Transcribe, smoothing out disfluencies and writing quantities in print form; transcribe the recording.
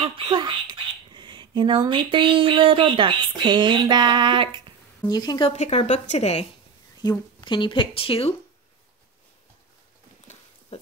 Quack. And only three little ducks came back. You can go pick our book today. Can you pick two?